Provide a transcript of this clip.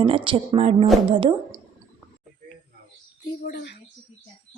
Check ಮಾಡಿ ನೋಡ್ಬೋದು.